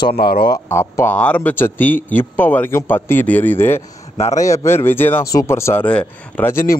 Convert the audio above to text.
சொன்னாரோ அப்போ ஆரம்பித்த தீ இப்போ வரைக்கும் பற்றிக்கிட்டு எரியுது. நிறைய பேர் விஜய் தான் சூப்பர் ஸ்டாரு, ரஜினி.